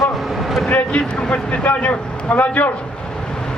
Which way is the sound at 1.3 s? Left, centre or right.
Left.